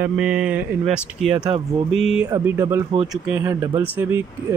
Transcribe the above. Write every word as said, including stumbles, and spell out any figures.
में इन्वेस्ट किया था वो भी अभी डबल हो चुके हैं, डबल से भी।